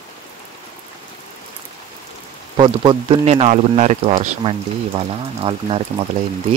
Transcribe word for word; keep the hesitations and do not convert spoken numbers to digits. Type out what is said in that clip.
పొద్దు పొద్దున్నే నాలుగున్నరకి వర్షం అండి. ఇవాళ నాలుగున్నరకి మొదలైంది.